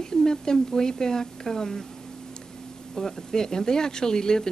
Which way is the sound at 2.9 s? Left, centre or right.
Centre.